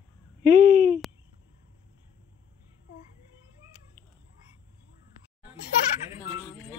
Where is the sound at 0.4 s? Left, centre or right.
Centre.